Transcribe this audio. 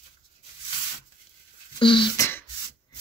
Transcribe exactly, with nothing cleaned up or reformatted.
Eat.